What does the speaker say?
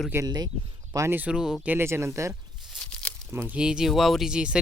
सुरू केलेलं आहे. पाणी सुरू केल्याच्या नंतर मग ही जी वावरी जी.